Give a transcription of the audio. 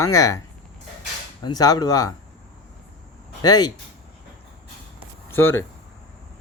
வாங்க வந்து சாப்பிடு வா. ஏய் சோறு.